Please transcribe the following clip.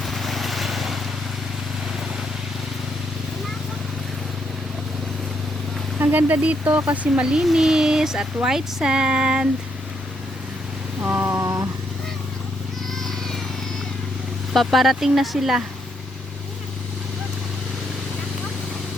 Ang ganda dito kasi malinis at white sand. Oh. Paparating na sila.